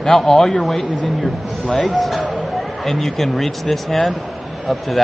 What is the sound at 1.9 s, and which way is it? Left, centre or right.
A man's voice, centre.